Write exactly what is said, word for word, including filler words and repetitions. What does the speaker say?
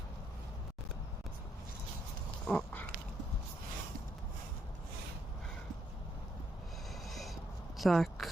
O. Tak.